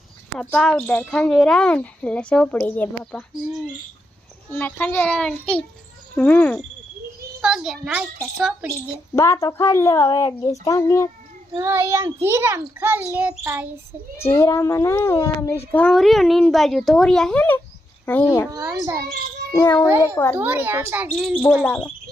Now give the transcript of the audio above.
આ પાવડર ખંજૂર આવે ને એટલે સોપડી દે બાપા. ના, ખંજોરાવાની ટીપ. પગે નાખે, સોપડી દે. બા તો ખાઈ લેવા વયા ગયા છે કાં ગયા? હા, એમ જીરામ ખલ લેતા હશે. જીરામાં ના, આમ ઘઉં રહ્યો ને ઈન બાજુ ધોરિયા હે ને અહીંયા. અંદર. અહીંયા હું એકવાર ગયો ધોરી અંદર નીંદ. બોલાવા.